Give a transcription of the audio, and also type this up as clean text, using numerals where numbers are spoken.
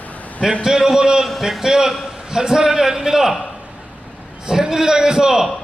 백두현 후보는 백두현 한 사람이 아닙니다. 새누리당에서